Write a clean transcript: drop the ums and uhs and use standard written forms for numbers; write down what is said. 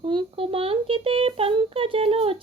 ಕುಂಕುಮಾಂಕಿತೆ ಪಂಕಜಲೋಚನೆ.